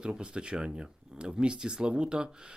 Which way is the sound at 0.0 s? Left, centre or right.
Right.